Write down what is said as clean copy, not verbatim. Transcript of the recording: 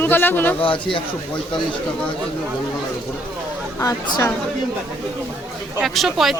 গলাগুলো টাকা আছে, 145 টাকা আছে গোলগলার উপরে। আচ্ছা, 145।